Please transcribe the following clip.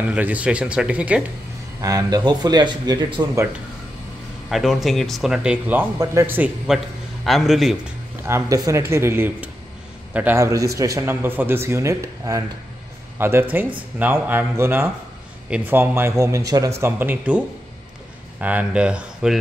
Registration certificate, and hopefully I should get it soon, but I don't think it's gonna take long, but let's see. But I'm relieved. I'm definitely relieved that I have registration number for this unit and other things. Now I'm gonna inform my home insurance company too, and we'll